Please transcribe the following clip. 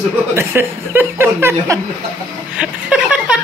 Onion.